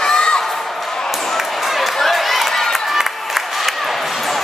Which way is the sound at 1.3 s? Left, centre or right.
Centre.